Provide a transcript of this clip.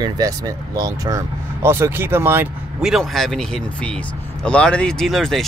Investment long term. Also, keep in mind, we don't have any hidden fees. A lot of these dealers, they